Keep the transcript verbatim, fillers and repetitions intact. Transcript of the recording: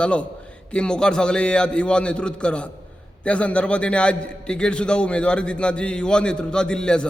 जालो की मुखार सगळे येयात, युवा नेतृत्व करात. त्या संदर्भात तेणी आज तिकेट सुद्दां उमेदवारी दितना जी युवा नेतृत्वाक दिल्ली आसा.